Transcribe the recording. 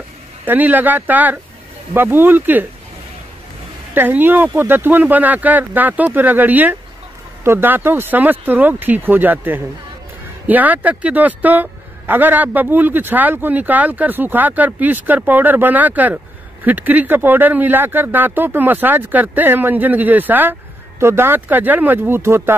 यानी लगातार बबूल के टहनियों को दतुअन बनाकर दांतों पर रगड़िए तो दांतों के समस्त रोग ठीक हो जाते हैं। यहाँ तक कि दोस्तों, अगर आप बबूल की छाल को निकाल कर, सुखाकर, पीसकर, पाउडर बनाकर, फिटकरी का पाउडर मिलाकर दांतों पे मसाज करते हैं मंजन के जैसा, तो दांत का जड़ मजबूत होता।